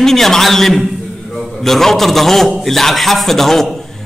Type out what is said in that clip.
مين يا معلم؟ للراوتر ده اهو اللي على الحافة ده اهو.